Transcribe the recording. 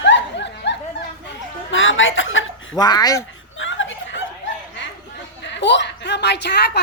มาไม่ทัน หวาย ปุ๊ทำไมช้ากว่า